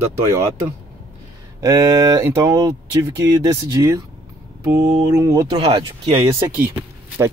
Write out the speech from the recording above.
Da Toyota. Então eu tive que decidir por um outro rádio, que é esse aqui. Tá.